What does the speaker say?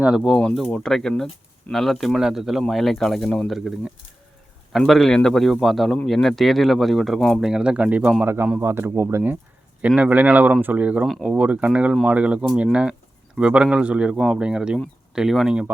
அது போக வந்து ஒற்றை கன்று நல்ல திமிழாத்தத்தில் மயிலை காளைக்கன்று வந்திருக்குதுங்க. நண்பர்கள் எந்த பதிவு பார்த்தாலும் என்ன தேதியில் பதிவிட்டிருக்கோம் அப்படிங்கிறத கண்டிப்பாக மறக்காமல் பார்த்துட்டு கூப்பிடுங்க. என்ன விலை நிலவரம் சொல்லியிருக்கிறோம், ஒவ்வொரு கன்றுகள் மாடுகளுக்கும் என்ன விவரங்கள் சொல்லியிருக்கோம் அப்படிங்கிறதையும் தெளிவாக நீங்கள்.